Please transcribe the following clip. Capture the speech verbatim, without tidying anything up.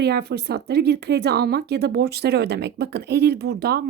Kariyer fırsatları, bir kredi almak ya da borçları ödemek. Bakın eril burada.